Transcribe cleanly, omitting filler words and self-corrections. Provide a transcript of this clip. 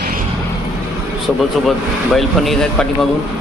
सोबत सोबत बैल पण येत आहेत पाठीमागून.